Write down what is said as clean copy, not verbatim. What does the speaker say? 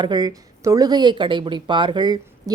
தொழுகையை கடைபிடிப்பார்கள்.